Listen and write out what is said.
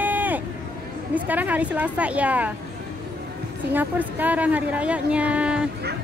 Ini sekarang hari Selasa ya. Singapura sekarang hari rayanya.